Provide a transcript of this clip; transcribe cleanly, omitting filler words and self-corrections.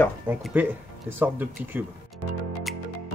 On couper des sortes de petits cubes.